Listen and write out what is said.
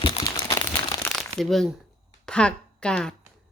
สิเบิ่งผักกาด